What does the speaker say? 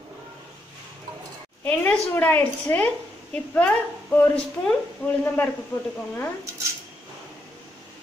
எண்ணெய் சூடாயிருச்சு. இப்போ ஒரு ஸ்பூன் உளுந்தம்பருப்பு போட்டுக்கோங்க.